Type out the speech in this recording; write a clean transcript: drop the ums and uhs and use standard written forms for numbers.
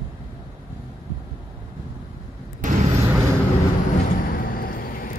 (no speech)